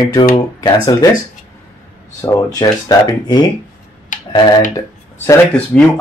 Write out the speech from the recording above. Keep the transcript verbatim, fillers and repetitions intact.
To cancel this. So just tapping A and select this view.